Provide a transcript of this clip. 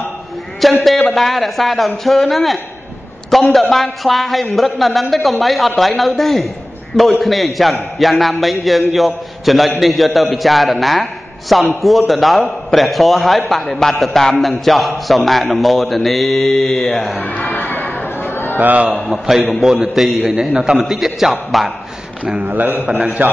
ចឹងទេវតារក្សាដើមឈើហ្នឹង កុំតែបានខ្លាឲ្យមរឹកនៅហ្នឹងទេ កុំអីអត់កន្លែងនៅទេ ដូចគ្នាអញ្ចឹង។ យ៉ាងណាមិញ យើងយកចំណុចនេះយកទៅពិចារណា សំគួរទៅដល់ព្រះធម៌ ហើយបដិបត្តិទៅតាមនឹងចោះ។ សូមអនុមោទនា។ 29នាទីឃើញទេ នៅតែបន្តិចទៀតចប់បាត់ហ្នឹង ឥឡូវប៉ុណ្ណឹងចុះ។